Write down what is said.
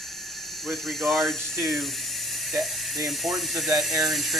With regards to the importance of that air entrainment.